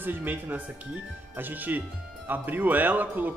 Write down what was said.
Procedimento nessa aqui, a gente abriu ela, colocou